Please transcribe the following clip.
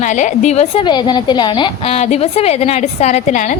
ദിവസവേതന അടിസ്ഥാനത്തിലാണ്.